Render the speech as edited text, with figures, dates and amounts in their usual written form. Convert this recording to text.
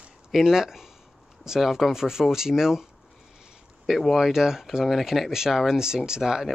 Inlet, so I've gone for a 40mm, bit wider because I'm going to connect the shower and the sink to that, and it